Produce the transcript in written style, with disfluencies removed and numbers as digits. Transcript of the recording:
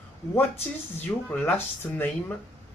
What is your last name?